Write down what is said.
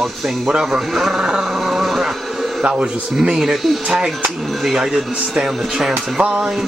thing, whatever. That was just mean. They tag teamed me. I didn't stand the chance. And Vine.